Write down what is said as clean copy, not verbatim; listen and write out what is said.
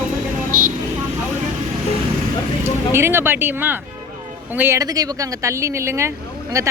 இருங்க பாட்டியம்மா, உங்கள் இடது கை பக்கம் அங்கே தள்ளி நில்லுங்க. அங்கே.